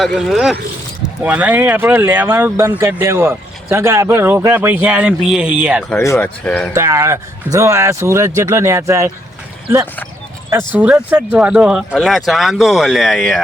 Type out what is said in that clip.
ઓનાય આપણે લેવાનું જ બંધ કરી દેવો, કારણ કે આપણે રોકડા પૈસા આલીને પીએ છીએ યાર. ખરી વાત છે. જો આ સુરજ જેટલો નેચાય, એટલે આ સુરજ છે કે જોદો હ? અલ્યા, ચાંદો અલ્યા યાર.